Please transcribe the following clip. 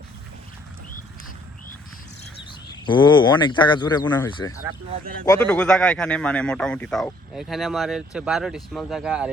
ও, অনেক জায়গা জুড়ে বোনা হয়েছে। আর আপনারা যারা কতটুকু জায়গা এখানে, মানে মোটামুটি তাও? এখানে আমার হচ্ছে 12 ডিসমাল জায়গা। আর।